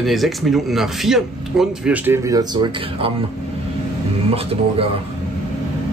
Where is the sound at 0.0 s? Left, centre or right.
Centre.